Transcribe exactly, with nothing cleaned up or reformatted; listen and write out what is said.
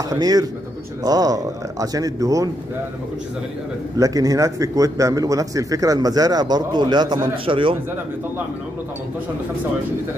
تحمير. ما تاكلش إلا آه عشان الدهون. لا أنا ما اكلش زغاليل ابدا. لكن هناك في الكويت بيعملوا بنفس الفكرة، المزارع برضو آه، لها تمنتاشر يوم. المزارع بيطلع من عمره تمنتاشر ل خمسة وعشرين ل.